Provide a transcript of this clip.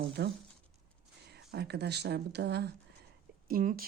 Aldım. Arkadaşlar, bu da Ink.